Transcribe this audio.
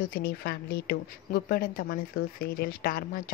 Cine family 2 Guppedantha Manasu serial Star Maa.